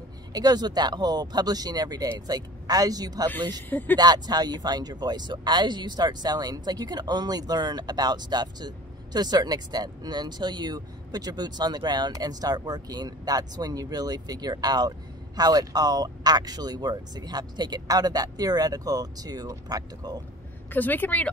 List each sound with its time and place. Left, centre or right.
0.3 s speech: right
20.7 s speech: left